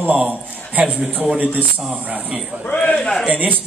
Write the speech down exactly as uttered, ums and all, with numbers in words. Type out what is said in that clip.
Along has recorded this song right here. And it's